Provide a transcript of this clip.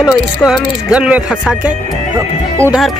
चलो इसको हम इस गन में फंसा के उधर।